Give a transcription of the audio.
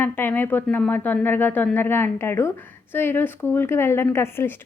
నాకు టైం అయిపోతుందమ్మా, తొందరగా తొందరగా అంటాడు. సో ఈరోజు స్కూల్కి వెళ్ళడానికి అస్సలు.